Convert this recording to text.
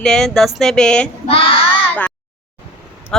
એટલે 10 ને 2 12.